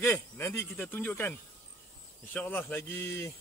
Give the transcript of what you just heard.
Okey, nanti kita tunjukkan. InsyaAllah lagi.